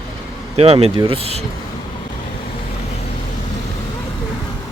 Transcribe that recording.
Devam ediyoruz.